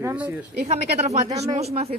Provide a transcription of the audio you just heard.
Είχαμε και τραυματισμούς μαθητών.